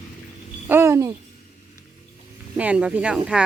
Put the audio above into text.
เออ นี่ แม่นบ่พี่น้อง ถา